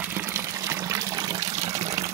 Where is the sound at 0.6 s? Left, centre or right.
Right.